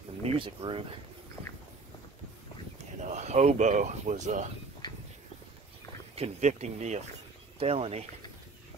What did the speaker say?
The music room. And a hobo was convicting me of felony.